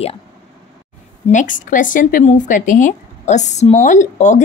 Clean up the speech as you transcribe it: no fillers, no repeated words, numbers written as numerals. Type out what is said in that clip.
Next question पे move करते हैं। A small